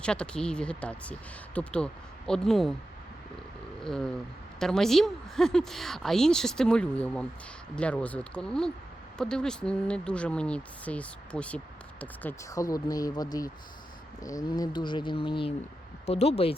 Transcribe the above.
Початок її вегетації. Тобто одну тормозим, а іншу стимулюємо для розвитку. Ну, подивлюсь, не дуже мені цей спосіб, так сказати, холодної води, не дуже він мені подобається.